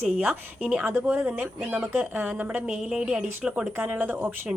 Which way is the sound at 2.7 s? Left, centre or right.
Centre.